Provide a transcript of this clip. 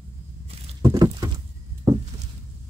(no speech)